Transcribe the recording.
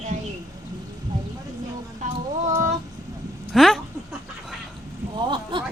ได้บินไปที่นกเขา ฮะ อ๋อ